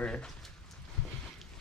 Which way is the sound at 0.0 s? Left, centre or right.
Left.